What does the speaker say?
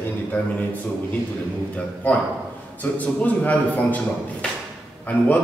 Indeterminate, so we need to remove that point. So suppose we have a function of this, and what